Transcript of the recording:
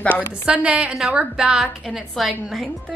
Devoured the sundae, and now we're back and it's like 9:30.